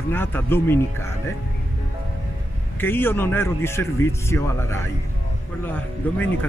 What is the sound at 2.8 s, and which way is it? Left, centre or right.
A man's voice, centre.